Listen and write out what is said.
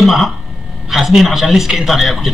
Maaha waxaas dhihin cashaan liiska intaan ayaa ku jirta.